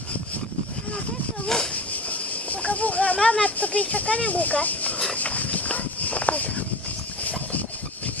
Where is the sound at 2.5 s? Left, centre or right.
Left.